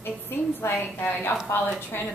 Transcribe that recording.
It seems like y'all follow a trend.